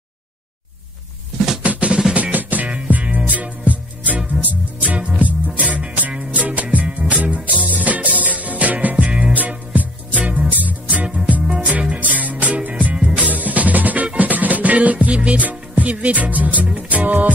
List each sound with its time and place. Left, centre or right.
1.6 s drum: right
2.3 s music: right